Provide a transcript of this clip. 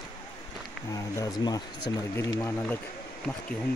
دا زما څه ملګري ما نه لږ مخکې هم.